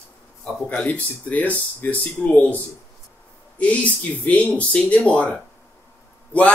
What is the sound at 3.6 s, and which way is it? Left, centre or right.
Speech, centre.